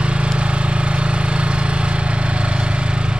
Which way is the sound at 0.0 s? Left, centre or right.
Right.